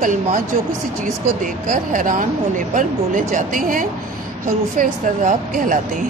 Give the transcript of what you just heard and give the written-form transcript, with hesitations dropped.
कलमात जो किसी चीज़ को देखकर हैरान होने पर बोले जाते हैं, हरूफ इस्तेअजाब कहलाते हैं।